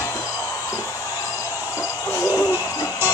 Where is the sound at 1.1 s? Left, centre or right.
Left.